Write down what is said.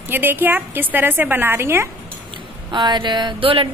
ये देखिए आप किस तरह से बना रही हैं। और दो लड्डू।